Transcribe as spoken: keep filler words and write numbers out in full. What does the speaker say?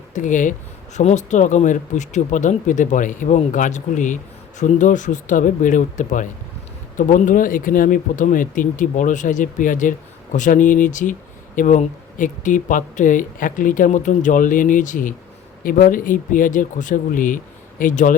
থেকে সমস্ত রকমের পুষ্টি উপাদান পেতে পারে এবং গাছগুলি সুন্দর সুস্থভাবে বেড়ে উঠতে পারে। তো বন্ধুরা, এখানে আমি প্রথমে তিনটি বড় সাইজের পেঁয়াজের খোসা নিয়ে নিয়েছি এবং একটি পাত্রে এক লিটার মতন জল নিয়ে নিয়েছি। এবার এই পেঁয়াজের খোসাগুলি এই জলে।